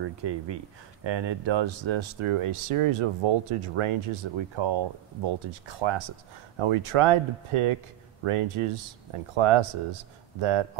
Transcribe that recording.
kV. And it does this through a series of voltage ranges that we call voltage classes. Now we tried to pick ranges and classes that